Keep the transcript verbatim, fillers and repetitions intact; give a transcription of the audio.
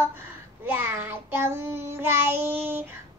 Gà trong đây.